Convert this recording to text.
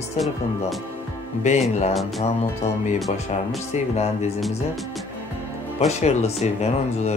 Tarafından beğenilen, tam not almayı başarmış sevilen dizimizin başarılı sevilen oyuncuları.